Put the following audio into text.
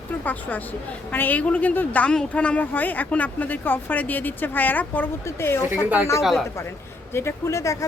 580। মানে এইগুলো কিন্তু দাম ওঠানামা হয়। এখন আপনাদেরকে অফারে দিয়ে দিচ্ছে ভাইয়ারা, পরবর্তীতে এই অফারটা নাও পেতে পারেন। যেটা খুলে দেখা।